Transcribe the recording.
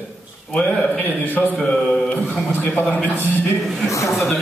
Ouais, après il y a des choses qu'on ne mettrait pas dans le bêtisier quand ça devient.